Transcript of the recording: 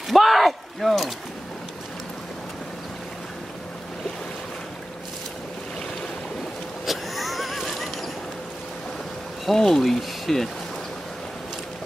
Bye! Yo. Holy shit.